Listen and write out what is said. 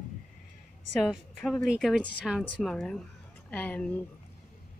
So I'll probably go into town tomorrow.